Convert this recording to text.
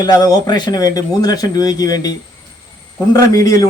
അല്ലാതെ ഓപ്പറേഷന് വേണ്ടി 3 ലക്ഷം രൂപയ്ക്ക് വേണ്ടി കുണ്ടറ മീഡിയയിലൂടെ.